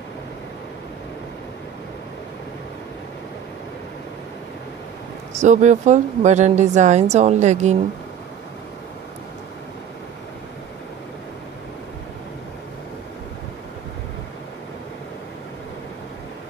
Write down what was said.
So beautiful button designs on legging.